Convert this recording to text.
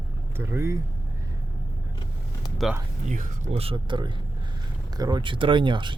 Три. Да, їх лише три. Коротше, тройняшечки.